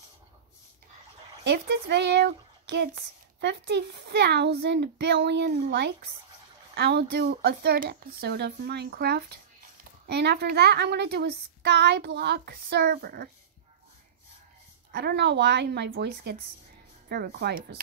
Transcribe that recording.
If this video gets 50,000 billion likes, I will do a third episode of Minecraft. And after that, I'm going to do a Skyblock server. I don't know why my voice gets very quiet for